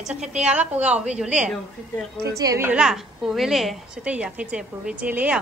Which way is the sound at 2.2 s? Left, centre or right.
Right.